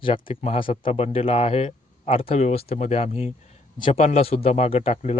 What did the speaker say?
जागतिक महासत्ता बनलेला आहे. अर्थव्यवस्थेमध्ये आम्ही जपानला सुद्धा मागं टाकलेलं.